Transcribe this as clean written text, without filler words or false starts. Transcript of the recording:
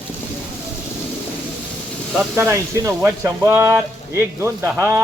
70, 80, 90, 100, 1, 2, 10.